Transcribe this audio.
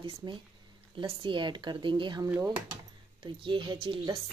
इसमें लस्सी ऐड कर देंगे हम लोग। तो ये है जी लस्सी।